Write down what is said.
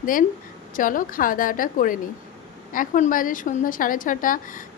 দেন চলো খাওয়া দাওয়াটা করে নিই। এখন বাজে সন্ধ্যা 6:30।